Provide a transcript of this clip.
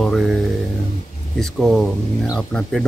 और इसको अपना पेड़ों।